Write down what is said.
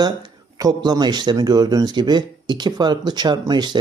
Toplama işlemi gördüğünüz gibi iki farklı çarpma işlemi.